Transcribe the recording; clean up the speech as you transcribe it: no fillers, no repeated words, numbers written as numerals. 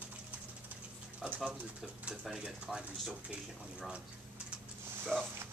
How tough is it to defend against Klein because he's so patient when he runs? Tough.